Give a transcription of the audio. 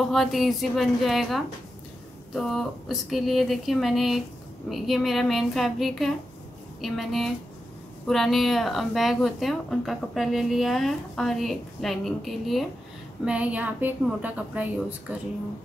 बहुत इजी बन जाएगा। तो उसके लिए देखिए मैंने ये मेरा मेन फैब्रिक है, ये मैंने पुराने बैग होते हैं उनका कपड़ा ले लिया है और ये लाइनिंग के लिए मैं यहाँ पे एक मोटा कपड़ा यूज़ कर रही हूँ।